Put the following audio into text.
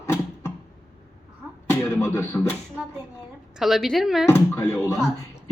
Yarımadası'nda Şuna deneyelim. Kalabilir mi? Kale olan.